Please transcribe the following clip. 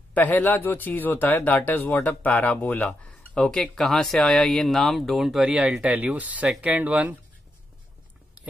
पहला जो चीज होता है that is what a parabola. Okay, कहां से आया ये नाम, don't worry I will tell you. Second one